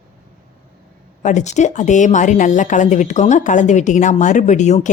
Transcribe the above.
வடிச்சிட்டு அதே மாதிரி நல்லா கலந்து விட்டுக்கோங்க. கலந்து விட்டிங்கன்னா மறுபடியும்.